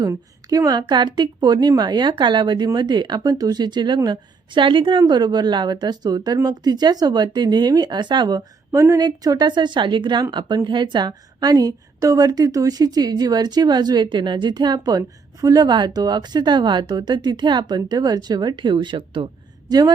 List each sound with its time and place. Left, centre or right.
0.0 s a woman's voice: right
8.7 s a woman's voice: right
9.0 s a woman's voice: right
9.5 s a woman's voice: right